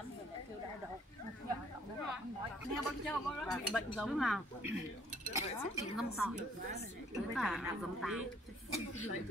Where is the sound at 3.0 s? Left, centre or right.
Centre.